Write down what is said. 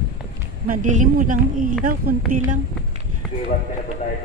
Madilim, walang ilaw, kunti lang.